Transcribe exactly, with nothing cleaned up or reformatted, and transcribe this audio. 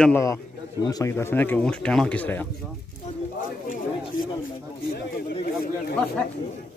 लगा हून संगी दस्सने कि ऊँट टैना किस तरह।